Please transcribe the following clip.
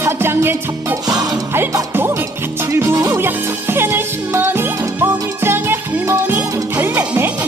사장의 잡고 알바동이 파출부 약속해는 신머니 오늘장의 할머니 달래맹이.